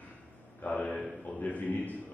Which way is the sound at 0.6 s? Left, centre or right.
Left.